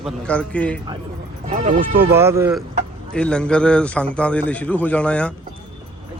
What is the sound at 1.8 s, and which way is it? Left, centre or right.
Speech, centre.